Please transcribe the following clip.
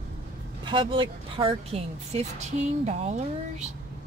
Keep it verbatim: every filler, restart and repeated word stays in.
Public parking, fifteen dollars?